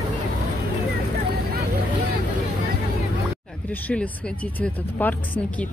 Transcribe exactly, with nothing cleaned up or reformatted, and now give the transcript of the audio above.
Так, решили сходить в этот парк с Никитой.